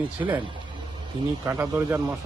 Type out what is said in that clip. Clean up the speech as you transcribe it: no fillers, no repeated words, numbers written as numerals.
ছিলেন, তিনি কাঁটা দরজার।